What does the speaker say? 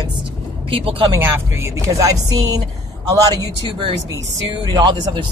People coming after you, because I've seen a lot of YouTubers be sued and all this other